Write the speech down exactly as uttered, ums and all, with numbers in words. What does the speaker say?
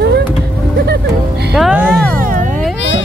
Go.